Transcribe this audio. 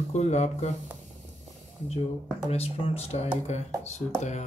बिल्कुल आपका जो रेस्टोरेंट स्टाइल का सूप तैयार।